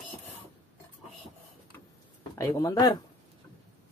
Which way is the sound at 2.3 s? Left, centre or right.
Centre.